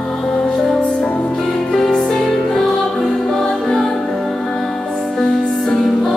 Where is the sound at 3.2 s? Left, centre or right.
Centre.